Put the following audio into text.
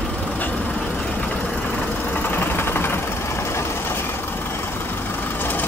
(no speech)